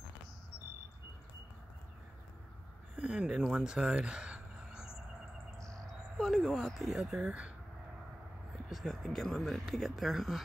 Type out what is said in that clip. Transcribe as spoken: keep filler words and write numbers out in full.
And in one side. I want to go out the other. I just have to give them a minute to get there, huh?